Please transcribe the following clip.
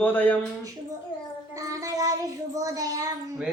శుభోదయం. నాన్నగారు శుభోదయం.